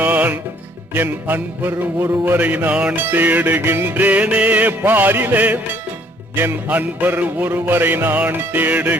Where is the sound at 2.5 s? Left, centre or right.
Centre.